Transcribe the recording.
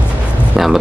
Nah,